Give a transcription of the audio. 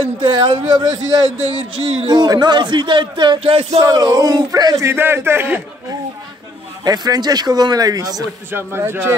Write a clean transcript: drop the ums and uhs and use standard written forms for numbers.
Al mio presidente Virgilio. No. Presidente, c'è solo un presidente. E Francesco come l'hai visto?